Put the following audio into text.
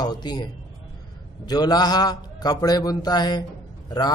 होती हैं। जोलाहा कपड़े बुनता है।